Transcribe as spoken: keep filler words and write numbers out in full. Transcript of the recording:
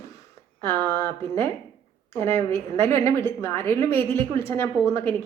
പിന്നെ ഇങ്ങനെ എന്തായാലും എന്നെ വിളി ആരെങ്കിലും വേദിയിലേക്ക് വിളിച്ചാൽ ഞാൻ പോകുന്നൊക്കെ എനിക്ക്.